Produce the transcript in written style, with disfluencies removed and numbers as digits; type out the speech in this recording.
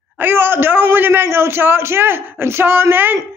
Are you all done with the mental torture and torment?